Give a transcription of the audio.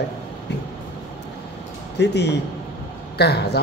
Thế thì cả giá.